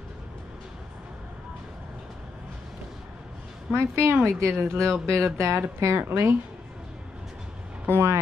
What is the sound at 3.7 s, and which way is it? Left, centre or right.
Speech, right.